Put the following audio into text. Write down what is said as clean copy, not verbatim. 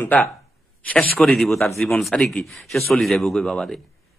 শেষ করে দিব, তার জীবন সারি কি সে চলে যাইব গই বাবারে।